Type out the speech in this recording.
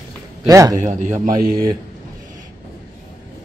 等一下，等一下，等一下，买。